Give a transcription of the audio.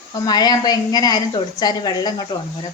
അപ്പോൾ മഴയാകുമ്പോൾ എങ്ങനെ ആയാലും തുടച്ചാലും വെള്ളം ഇങ്ങോട്ട് ഉണങ്ങൂല.